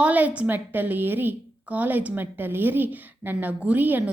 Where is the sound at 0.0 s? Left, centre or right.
Centre.